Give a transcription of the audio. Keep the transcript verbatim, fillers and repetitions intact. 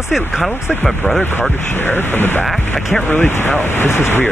It kind of looks like my brother Carter Sharer from the back. I can't really tell. This is weird.